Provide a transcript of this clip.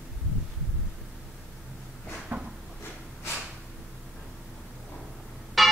(no speech)